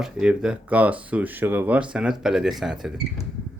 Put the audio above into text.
Evdə qaz, su, işığı var. Sənəd bələdiyyə sənədidir.